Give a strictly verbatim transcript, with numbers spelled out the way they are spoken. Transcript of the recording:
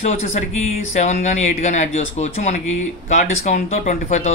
లో వచ్చేసరికి సెవెన్ కానీ ఎయిట్ కానీ యాడ్ చేసుకోవచ్చు. మనకి కార్డ్ డిస్కౌంట్తో ట్వంటీ ఫైవ్.